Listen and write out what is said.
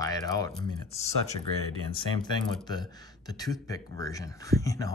Try it out. I mean, it's such a great idea. And same thing with the toothpick version, you know.